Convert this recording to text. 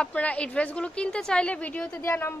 আপনারা এই ড্রেসগুলো কিনতে চাইলে ভিডিওতে দেওয়া নাম্বার।